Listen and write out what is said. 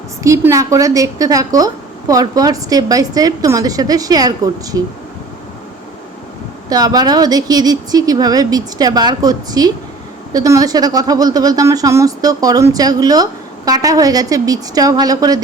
Skip না করে দেখতে থাকো, পরপর step by step তোমাদের সাথে শেয়ার করছি। তো আবারও দেখিয়ে দিচ্ছি কিভাবে বীজটা বার করছি। তো তোমাদের সাথে কথা বলতে বলতে আমার সমস্ত করমচাগুলো কাটা হয়ে গেছে, বীজটাও ভালো করে।